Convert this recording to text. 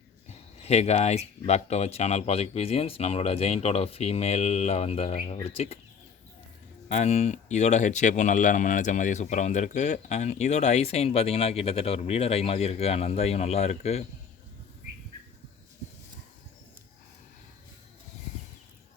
Hey guys, back to our channel Project Pigeons. நம்மளோட ஜெயின்ட்டோட ஃபீமேலில் வந்த ஒரு சிக். அண்ட் இதோட ஹெட் ஷேப்பும் நல்லா நம்ம நினச்ச மாதிரியே சூப்பராக வந்திருக்கு. அண்ட் இதோட ஐ சைன் பார்த்தீங்கன்னா கிட்டத்தட்ட ஒரு ப்ரீடர் ஐ மாதிரி இருக்குது. அண்ட் அந்த ஐயும் நல்லா இருக்குது.